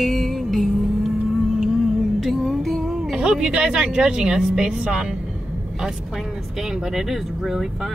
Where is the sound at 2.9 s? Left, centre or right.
Centre.